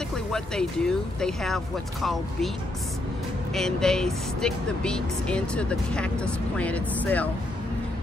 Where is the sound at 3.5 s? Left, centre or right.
Centre.